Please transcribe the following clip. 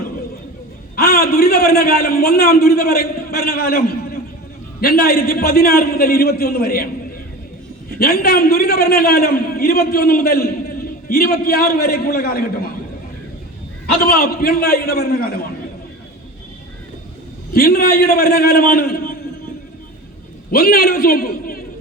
ആ ദുരിത ഭരണകാലം, ഒന്നാം ദുരിത ഭരണകാലം 2016 മുതൽ 21 വരെയാണ്. രണ്ടാം ദുരിത ഭരണകാലം 21 മുതൽ 26 വരേക്കുള്ള കാലഘട്ടമാണ്. അഥവാ പിണറായിയുടെ ഭരണകാലമാണ്. പിണറായിയുടെ ഭരണകാലമാണ്. ഒന്നാലോചിച്ച് നോക്കൂ.